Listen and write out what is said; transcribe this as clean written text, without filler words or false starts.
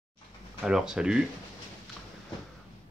Alors salut.